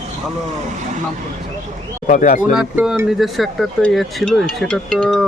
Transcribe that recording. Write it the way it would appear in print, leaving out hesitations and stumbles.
ভালো নাম করেছেন। পাতে আসলেন। ওনার তো নিজস্ব একটা তো ইয়ে ছিলই, সেটা তো।